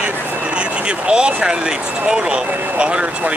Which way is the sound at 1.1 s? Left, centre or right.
Centre.